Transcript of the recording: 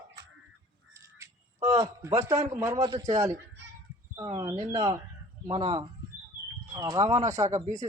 Bus స్టాండ్కు మరమ్మతు చేయాలి. నిన్న మన రవాణా శాఖ బీసీ.